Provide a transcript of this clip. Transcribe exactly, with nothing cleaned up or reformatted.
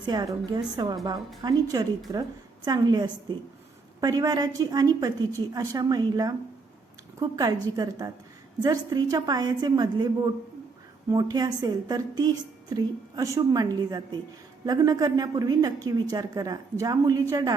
आरोग्य, स्वभाव आणि चरित्र चांगले असते. परिवाराची आणि पतीची अशा महिला खूप काळजी करतात. जर स्त्रीच्या पायाचे मधले बोट मोठे असेल तर ती स्त्री अशुभ मानली जाते. लग्न करण्यापूर्वी नक्की विचार करा. ज्या मुलीच्या डाव्या